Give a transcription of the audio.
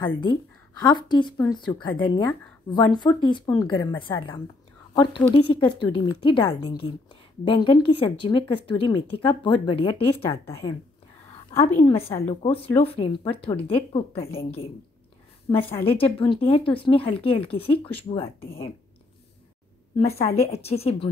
हल्दी, half tea spoon सूखा धनिया, 1/4 टीस्पून गरम मसाला और थोड़ी सी कस्तूरी मेथी डाल देंगे। बैंगन की सब्जी में कस्तूरी मेथी का बहुत बढ़िया टेस्ट आता है। अब इन मसालों को स्लो फ्लेम पर थोड़ी देर कुक कर लेंगे। मसाले जब भुनते हैं तो उसमें हल्की हल्की सी खुशबू आती है। मसाले अच्छे से भुन।